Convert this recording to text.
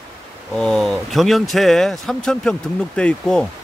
경영체에 3,000평 등록돼 있고.